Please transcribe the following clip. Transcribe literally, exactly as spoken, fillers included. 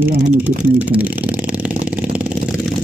हम उचित नहीं समझते।